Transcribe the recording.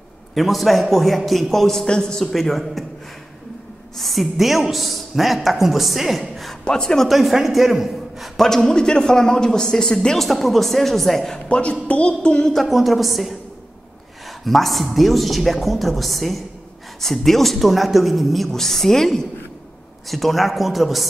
Irmão, você vai recorrer a quem? Qual instância superior? Se Deus, né, tá com você, pode se levantar o inferno inteiro, irmão. Pode o mundo inteiro falar mal de você. Se Deus está por você, José, pode todo mundo estar contra você. Mas se Deus estiver contra você, se Deus se tornar teu inimigo, se Ele se tornar contra você,